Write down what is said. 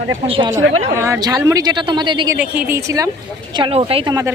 চলো, আর ঝালমুড়ি যেটা তোমাদের দিকে দেখিয়ে দিয়েছিলাম, চলো ওটাই তোমাদের।